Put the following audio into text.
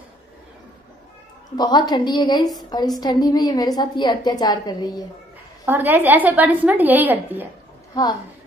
बहुत ठंडी है गाइस, और इस ठंडी में ये मेरे साथ ये अत्याचार कर रही है। और गाइस ऐसे पनिशमेंट यही करती है। हाँ।